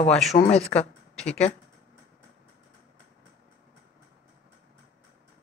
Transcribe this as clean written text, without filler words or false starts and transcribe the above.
Washroom है इसका, ठीक है।